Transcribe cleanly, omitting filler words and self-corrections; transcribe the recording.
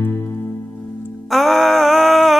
I